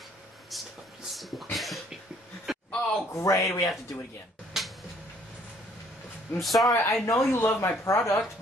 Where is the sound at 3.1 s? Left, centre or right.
Left.